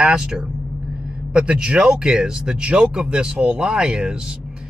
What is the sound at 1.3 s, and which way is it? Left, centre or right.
Speech, right.